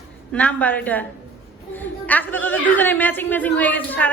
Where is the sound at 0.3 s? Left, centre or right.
Centre.